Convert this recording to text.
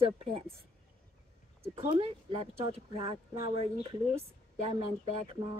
Of plants. The common Lepidoptera flower includes diamondback.